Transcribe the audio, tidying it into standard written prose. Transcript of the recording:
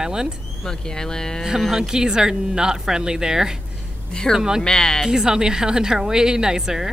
Island. Monkey Island. The monkeys are not friendly there. They're mad. The monkeys on the island are way nicer.